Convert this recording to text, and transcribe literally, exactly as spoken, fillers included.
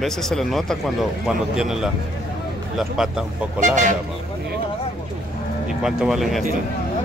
Veces se le nota cuando, cuando tiene la, las patas un poco largas, ¿va? ¿Y cuánto valen estas?